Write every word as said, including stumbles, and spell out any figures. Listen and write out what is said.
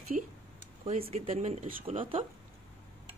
كويس جدا من الشوكولاتة.